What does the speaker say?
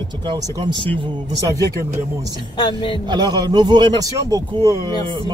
En tout cas, c'est comme si vous saviez que nous l'aimons aussi. Amen. Alors, nous vous remercions beaucoup, Merci.